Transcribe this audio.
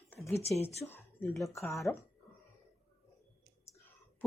తగ్గించేయచ్చు. దీంట్లో కారం.